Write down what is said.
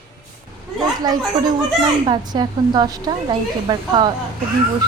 Just live করে উঠলাম, বাজছে এখন 10টা। রাহিকে এবার খাওয়াতে নিয়ে বসে।